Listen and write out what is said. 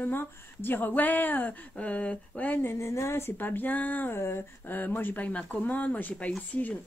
Dire ouais, nanana, c'est pas bien, moi j'ai pas eu ma commande, moi j'ai pas eu ici.